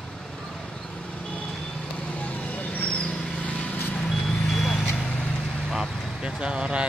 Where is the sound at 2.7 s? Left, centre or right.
Left.